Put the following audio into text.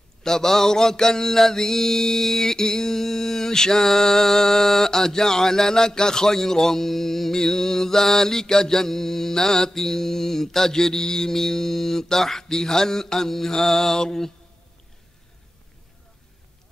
تبارك الذي إن شاء جعل لك خيرا من ذلك جنات تجري من تحتها الأنهار.